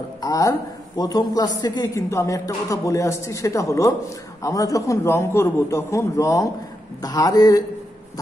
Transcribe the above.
আর প্রথম ক্লাস থেকেই কিন্তু আমি একটা কথা বলে আসছি, সেটা হলো আমরা যখন রং করব তখন রং ধারে।